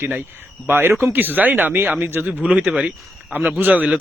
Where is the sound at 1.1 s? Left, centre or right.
Right; by 2.9 s centre.